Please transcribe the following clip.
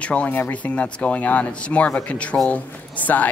Controlling everything that's going on. It's more of a control side.